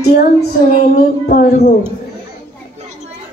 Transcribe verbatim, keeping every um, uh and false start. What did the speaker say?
তৃতীয় শ্ৰেণীত পঢ়োঁ।